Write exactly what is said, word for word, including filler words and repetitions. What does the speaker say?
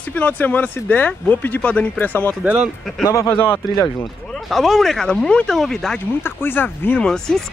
Esse final de semana, se der, vou pedir pra Dani emprestar a moto dela, nós vamos fazer uma trilha junto. Tá bom, molecada? Muita novidade, muita coisa vindo, mano. Se